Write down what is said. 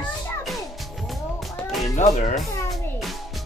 Another.